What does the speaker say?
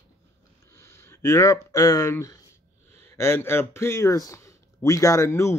Yep, and it appears we got a new